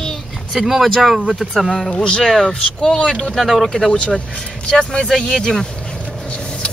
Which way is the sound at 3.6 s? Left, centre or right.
Centre.